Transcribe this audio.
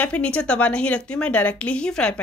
मैं फिर नीचे तवा नहीं रखती हूँ, मैं डायरेक्टली ही फ्राई पैन।